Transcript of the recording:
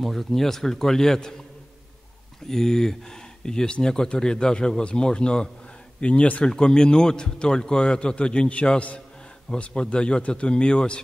Может, несколько лет, и есть некоторые даже, возможно, и несколько минут, только этот один час Господь дает эту милость.